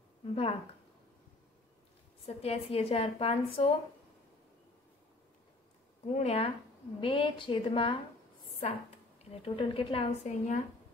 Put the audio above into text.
ભાગ 87,500 ગુણ્યા 2 છેદમાં 7, એટલે ટોટલ કેટલા આવશે અહીંયા?